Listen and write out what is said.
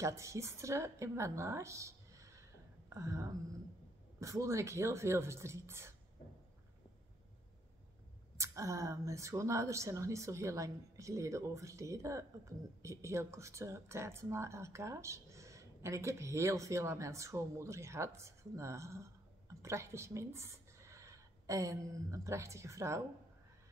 Ik had gisteren en vandaag voelde ik heel veel verdriet. Mijn schoonouders zijn nog niet zo heel lang geleden overleden, op een heel korte tijd na elkaar. En ik heb heel veel aan mijn schoonmoeder gehad. Een prachtig mens en een prachtige vrouw.